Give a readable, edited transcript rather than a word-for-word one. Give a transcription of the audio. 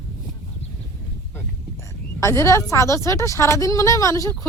আজ এরা চাদর ছয়টা সারাদিন মনে হয় মানুষের।